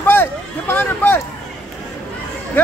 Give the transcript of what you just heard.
Butt. Get behind her butt.